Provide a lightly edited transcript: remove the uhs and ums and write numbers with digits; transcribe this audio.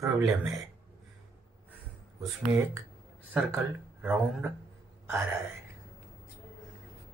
Problem है, उसमें एक सर्कल राउंड आ रहा है।